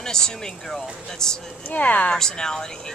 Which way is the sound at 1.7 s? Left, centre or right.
Left.